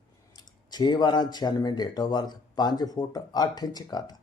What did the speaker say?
6/12/96 date of birth, 5 foot 8 inch قد۔